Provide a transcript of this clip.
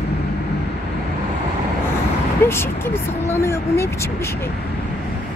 Beşik gibi sallanıyor bu, ne biçim bir şey.